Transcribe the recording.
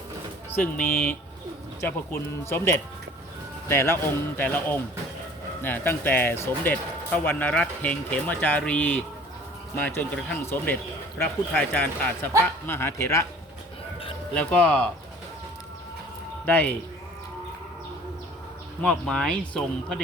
ซึ่งมี เจ้าพระคุณสมเด็จ แต่ละองค์แต่ละองค์ นะตั้งแต่สมเด็จพระวรรณรัตน์เฮงเขมจารี มาจนกระทั่งสมเด็จพระพุทธาจารย์อาสภมหาเถระ แล้วก็ได้ มอบหมายส่งพระเด